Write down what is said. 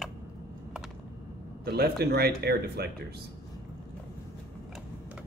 The left and right air deflectors.